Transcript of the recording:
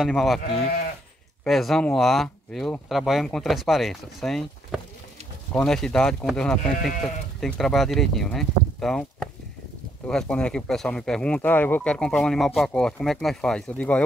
Animal aqui, pesamos lá, viu? Trabalhamos com transparência, com honestidade, com Deus na frente, tem que trabalhar direitinho, né? Então, tô respondendo aqui, o pessoal me pergunta: ah, eu quero comprar um animal para corte, como é que nós faz? Eu digo, ó, eu